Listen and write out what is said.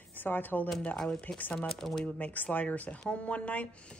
So I told him that I would pick some up and we would make sliders at home one night.